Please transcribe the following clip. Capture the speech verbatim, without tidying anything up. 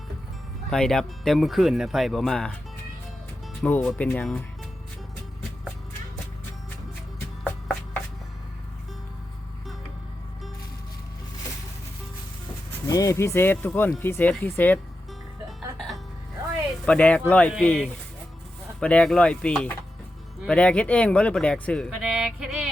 ไฟดับแต่เมื่อคืนนะไฟบ่มาบ่ฮู้ว่าเป็นหยัง นี่พิเศษทุกคนพิเศษพิเศษปลาแดกร้อยปีปลาแดกร้อยปีปลาแดกเฮ็ดเองบ่หรือปลาแดกซื้อ ปลาแดกเฮ็ดเอง.